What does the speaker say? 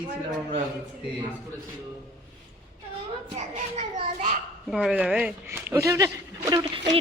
গিয়েছিলাম আমরা ঘুরতে। ঘরে যাবে? উঠে উঠে উঠে উঠে।